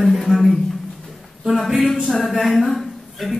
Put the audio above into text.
Οι Γερμανοί. Τον Απρίλιο του 1941, επί